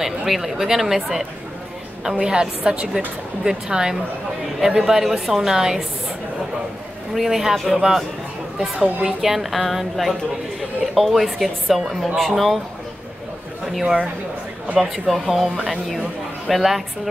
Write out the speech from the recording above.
Really, we're gonna miss it. And we had such a good time. Everybody was so nice. I'm really happy about this whole weekend, and like, it always gets so emotional when you are about to go home and you relax a little.